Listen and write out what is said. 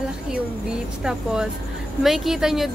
Malaki yung beach. Tapos, makikita nyo.